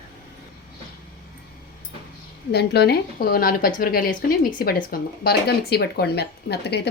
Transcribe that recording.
దాంట్లోనే 4 పచ్చిమిరపకాయలు వేసుకుని మిక్సీ పట్టేసుకుందాం. బరగ్గా మిక్సీ పట్టుకోండి, మెత్తగా అయితే.